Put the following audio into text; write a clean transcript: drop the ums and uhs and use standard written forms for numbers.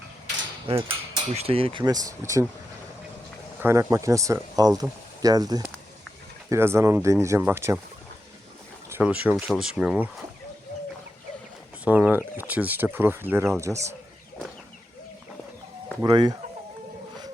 Evet, bu işte yeni kümes için kaynak makinesi aldım. Geldi. Birazdan onu deneyeceğim, bakacağım. Çalışıyor mu çalışmıyor mu? Sonra gideceğiz işte profilleri alacağız. Burayı.